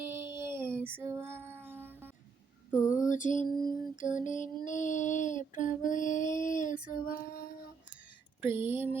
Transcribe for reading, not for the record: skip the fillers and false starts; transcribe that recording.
యేసువా, పూజింతు నిన్నే ప్రభు యేసువా, ప్రేమ.